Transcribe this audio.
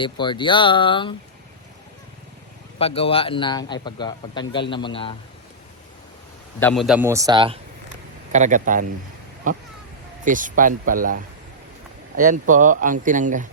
For yung paggawa ng, ay pagtanggal ng mga damo-damo sa karagatan. Huh? Fish pond pala. Ayan po ang tinanggal.